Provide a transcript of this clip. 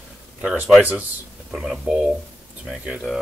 We took our spices and put them in a bowl to make it